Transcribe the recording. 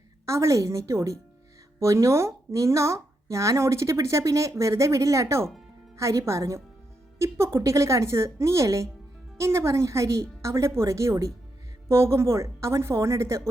അവൾ എഴുന്നേറ്റ് ഓടി. പൊന്നോ നിന്നോ, ഞാൻ ഓടിച്ചിട്ട് പിടിച്ചാൽ പിന്നെ വെറുതെ വിടില്ല കേട്ടോ, ഹരി പറഞ്ഞു. ഇപ്പോൾ കുട്ടികളെ കാണിച്ചത് നീയല്ലേ എന്ന് പറഞ്ഞ് ഹരി അവളുടെ പുറകെ ഓടി. പോകുമ്പോൾ അവൻ ഫോണെടുത്ത്.